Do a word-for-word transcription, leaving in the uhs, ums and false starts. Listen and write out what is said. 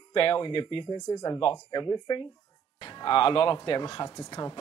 Fail in their businesses and lost everything. Uh, a lot of them has this kind of